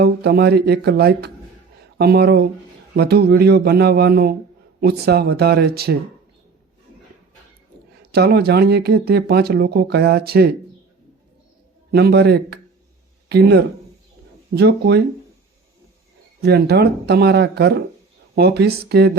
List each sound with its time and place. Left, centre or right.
0.0 s speech: right
8.1 s speech: right
11.9 s speech: right
16.4 s speech: right